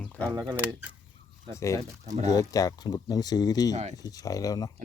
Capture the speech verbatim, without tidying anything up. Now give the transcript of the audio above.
เราเราก็เลย เศษ ใช้แบบธรรมดา เหลือจากสมุดหนังสือที่ ใช่ ที่ใช้แล้วเนาะ